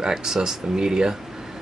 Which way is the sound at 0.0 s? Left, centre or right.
Right.